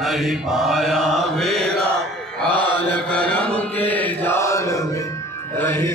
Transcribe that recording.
नहीं पाया मेरा काल कर्म के जाल में। नहीं।